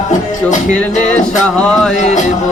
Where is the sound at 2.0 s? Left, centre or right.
Left.